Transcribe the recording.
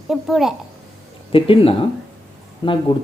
ఇప్పుడే. తిట్టినా? నాకు గుర్తు.